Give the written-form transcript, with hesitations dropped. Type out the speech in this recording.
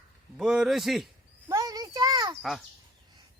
বই রইছি। বই রইছ? হ্যাঁ।